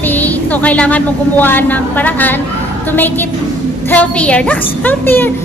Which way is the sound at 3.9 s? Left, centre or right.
Centre.